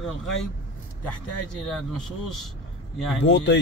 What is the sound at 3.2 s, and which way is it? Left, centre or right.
Speech, left.